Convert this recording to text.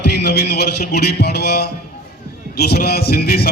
नवीन वर्ष गुढीपाडवा, दुसरा सिंधी.